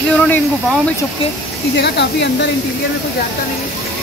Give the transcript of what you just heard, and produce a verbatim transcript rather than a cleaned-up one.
इसलिए उन्होंने इन गुफाओं में छुप के, ये जगह काफ़ी अंदर इंटीरियर में कोई जानता नहीं है।